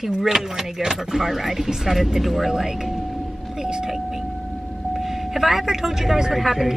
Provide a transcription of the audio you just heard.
He really wanted to go for a car ride. He sat at the door like, please take me. Have I ever told you guys what happened?